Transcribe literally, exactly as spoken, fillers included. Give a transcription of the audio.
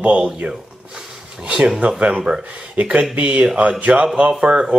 You in November. It could be a job offer.